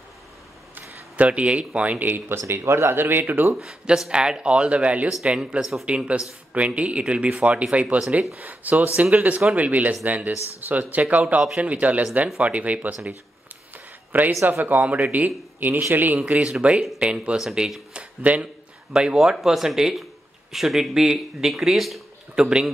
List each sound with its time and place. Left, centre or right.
1.1 s speech: right
3.5 s speech: centre
14.4 s speech: right
16.3 s speech: centre
17.4 s speech: centre
17.9 s speech: right
18.9 s speech: centre
22.3 s speech: centre